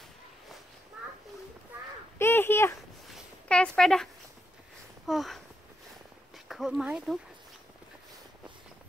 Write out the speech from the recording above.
Dih, hier. Kayak sepeda. Oh, det går meget nu.